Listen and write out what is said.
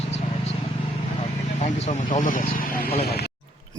Thank you so much. All the best. ಒಳ್ಳೆಯದಾಗಲಿ.